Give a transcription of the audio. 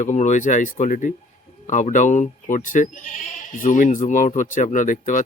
এরকম রয়েছে আইস quality, up down করছে, zoom in zoom out হচ্ছে, আপনারা দেখতে পাচ্ছেন।